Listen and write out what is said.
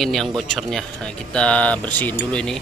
Yang bocornya. Nah, kita bersihin dulu ini.